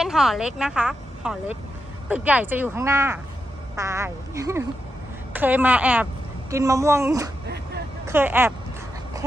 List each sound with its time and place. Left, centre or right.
0.0 s a woman's voice: centre
7.4 s vehicle: right
8.1 s speech: centre